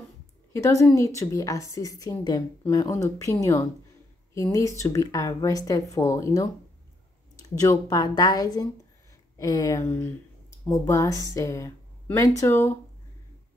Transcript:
He doesn't need to be assisting them. In my own opinion, he needs to be arrested for jeopardizing Mohbad's mental.